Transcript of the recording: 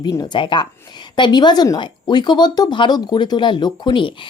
বিভিন্ন জায়গা। তাই বিভাজন নয়, ঐক্যবদ্ধ ভারত গড়ে তোলার লক্ষ্য নিয়ে।